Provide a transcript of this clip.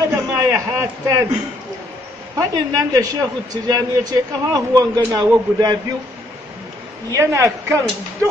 Da ma ya hatan faɗin nan da Shehu Tijjani ya ce ƙafafuwan ganawa guda biyu yana kan duk.